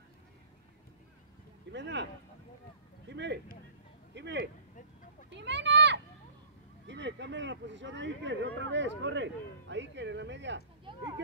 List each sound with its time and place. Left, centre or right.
1.7 s speech: right
3.1 s speech: right
5.3 s a sound: right
6.9 s speech: right